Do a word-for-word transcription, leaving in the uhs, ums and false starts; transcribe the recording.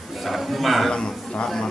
Sahat ma.